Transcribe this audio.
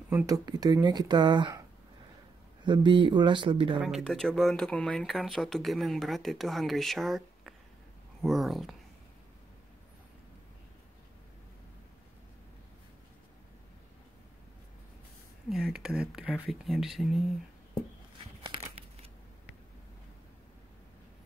Untuk itunya kita lebih ulas lebih dalam. Sekarang kita coba untuk memainkan suatu game yang berat, yaitu Hungry Shark World. Ya, kita lihat grafiknya di sini.